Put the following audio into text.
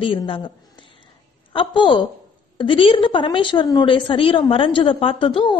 இருந்தாங்க. அப்போ திடீர்னு பரமேஸ்வரனுடைய சரீரம் மறைஞ்சதை பார்த்ததும்